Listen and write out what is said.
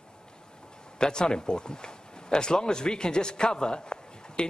That's not important. As long as we can just cover in